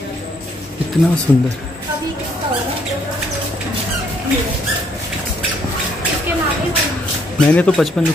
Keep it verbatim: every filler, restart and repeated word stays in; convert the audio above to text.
इतना सुंदर। मैंने तो पचपन।